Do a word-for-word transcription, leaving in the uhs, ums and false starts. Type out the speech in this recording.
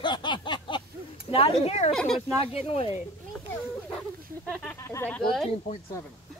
It's not in here, so it's not getting weighed. Me too. Is that good? fourteen point seven.